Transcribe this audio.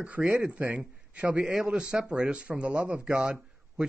Created thing shall be able to separate us from the love of God which